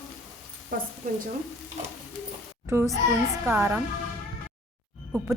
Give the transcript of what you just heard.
పసుపు కొంచెం, 2 స్పూన్స్ కారం, ఉప్పు.